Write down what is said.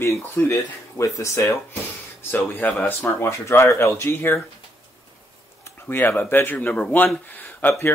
Be included with the sale. So we have a smart washer dryer LG here. We have a bedroom number 1 up here.